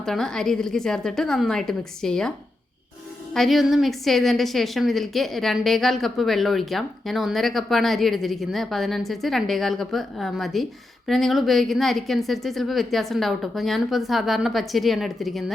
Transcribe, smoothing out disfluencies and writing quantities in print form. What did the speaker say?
മാത്രമാണ് അരി ഇതിലേക്ക് ചേർത്തിട്ട് നന്നായിട്ട് മിക്സ് ചെയ്യുക. അരി ഒന്ന് മിക്സ് ചെയ്തതിന്റെ ശേഷം ഇതിലേക്ക് 2.25 കപ്പ് വെള്ളം ഒഴിക്കാം. ഞാൻ 1.5 കപ്പാണ് അരി എടുത്തിരിക്കുന്നത്. അപ്പോൾ അതിനനുസരിച്ച് 2.25 കപ്പ് മതി. പിന്നെ നിങ്ങൾ ഉപയോഗിക്കുന്ന അരിക്കനുസരിച്ച് ചിലപ്പോൾ വ്യത്യാസം ഉണ്ടാവും കേട്ടോ. അപ്പോൾ ഞാനിപ്പോൾ സാധാരണ പച്ചരിയാണ് എടുത്തിരിക്കുന്നത്.